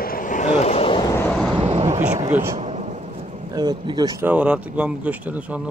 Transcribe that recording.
Evet. Müthiş bir göç. Evet, bir göç daha var. Artık ben bu göçlerin sonuna